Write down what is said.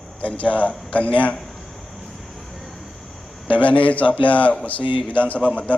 त्यांच्या कन्या, नव्यानेच आपल्या वसई विधानसभा मतदार.